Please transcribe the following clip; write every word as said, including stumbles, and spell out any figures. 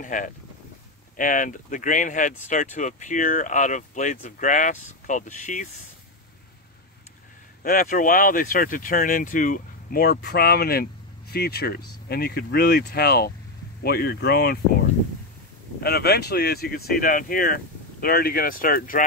Head. And the grain heads start to appear out of blades of grass called the sheaths. Then after a while they start to turn into more prominent features, and you could really tell what you're growing for. And eventually, as you can see down here, they're already gonna start drying.